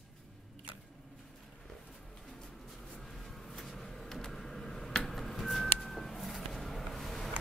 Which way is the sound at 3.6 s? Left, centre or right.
Centre.